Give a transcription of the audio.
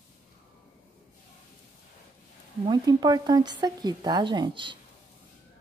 Muito importante isso aqui, tá, gente?